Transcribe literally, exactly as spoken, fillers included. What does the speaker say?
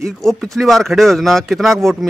वो पिछली बार खड़े हो ना, कितना वोट?